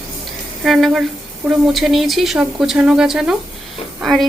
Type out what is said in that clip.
রান্নাঘর পুরো মুছে নিয়েছি, সব গোছানো গাছানো। আর এই